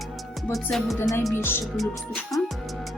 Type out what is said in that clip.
Бо це буде найбільше пелюсточка.